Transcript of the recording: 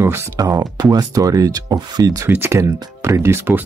Poor storage of feeds, which can predispose